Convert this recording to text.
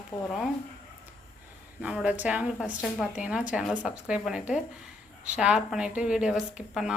போகிறோம். நம்மளோட channel first time பார்த்தீங்கன்னா சேனலை சப்ஸ்கிரைப் பண்ணிவிட்டு, ஷேர் பண்ணிவிட்டு, வீடியோவை ஸ்கிப் பண்ணாமல்.